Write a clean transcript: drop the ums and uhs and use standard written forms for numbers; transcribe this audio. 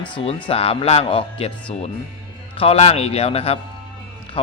303 ล่างออก 70 เข้าล่างอีกแล้วนะครับ เข้า